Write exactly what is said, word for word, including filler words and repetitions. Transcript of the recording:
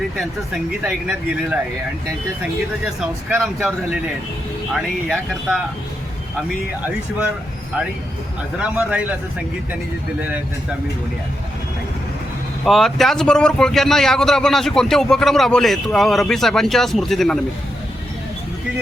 त्यांचं संगीत ऐकण्यात गेलेलं आहे आणि त्यांच्या संगीताचे संस्कार आमच्यावर झालेले आहेत आणि याकरता आम्ही आयुष्यभर आणि अजरामर राहील असं संगीत त्यांनी जे दिलेलं आहे, त्यांचं आम्ही ऋणी आहे. Thank you. अ, त्याचबरोबर कोळक्यांना या अगोदर आपण असे कोणते उपक्रम राबवले आहेत, अ, रफी साहेबांच्या स्मृतिदिनानिमित्त? स्मृती.